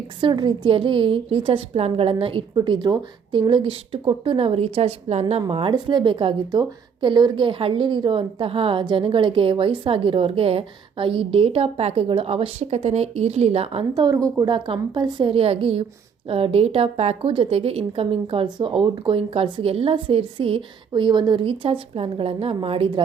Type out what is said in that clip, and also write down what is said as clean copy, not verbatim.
Fixed ರೀತಿಯಲ್ಲಿ recharge ಪ್ಲಾನ್ಗಳನ್ನು ಇಟ್ಬಿಟ್ಟಿದ್ರು. ತಿಂಗಳಿಗಿಷ್ಟು ಕೊಟ್ಟು ನಾವು ರೀಚಾರ್ಜ್ ಪ್ಲಾನ್ನ ಮಾಡಿಸ್ಲೇಬೇಕಾಗಿತ್ತು. ಕೆಲವ್ರಿಗೆ, ಹಳ್ಳಿಲಿರುವಂತಹ ಜನಗಳಿಗೆ, ವಯಸ್ಸಾಗಿರೋರಿಗೆ ಈ ಡೇಟಾ ಪ್ಯಾಕ್ಗಳು ಅವಶ್ಯಕತೆಯೇ ಇರಲಿಲ್ಲ. ಅಂಥವ್ರಿಗೂ ಕೂಡ ಕಂಪಲ್ಸರಿಯಾಗಿ ಡೇಟಾ ಪ್ಯಾಕು ಜೊತೆಗೆ incoming calls, out going calls ಎಲ್ಲ ಸೇರಿಸಿ ಈ ಒಂದು ರೀಚಾರ್ಜ್ ಪ್ಲಾನ್ಗಳನ್ನು ಮಾಡಿದ್ರು.